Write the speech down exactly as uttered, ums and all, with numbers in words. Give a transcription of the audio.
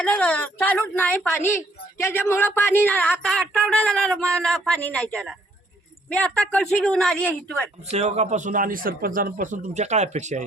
चालूच नाही पाणी, त्याच्यामुळं पाणी नाही. आता आठवडा झाला मला पाणी नाही त्याला. मी आता कळशी घेऊन आली आहे इथवर. सेवकापासून आणि सरपंचांपासून तुमच्या काय अपेक्षा आहे?